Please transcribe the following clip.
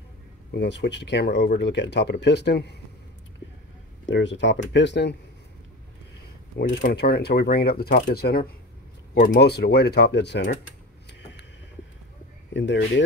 We're going to switch the camera over to look at the top of the piston. There's the top of the piston. We're just going to turn it until we bring it up to top dead center, or most of the way to top dead center. And there it is.